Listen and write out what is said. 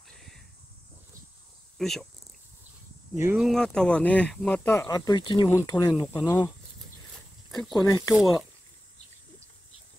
よいしょ。夕方はね、またあと1、2本取れんのかな。結構ね、今日は。